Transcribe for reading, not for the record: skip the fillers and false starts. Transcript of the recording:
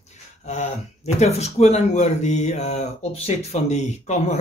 Net 'n verskoning oor die opset van die kamera.